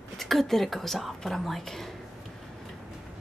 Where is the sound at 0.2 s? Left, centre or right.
Centre.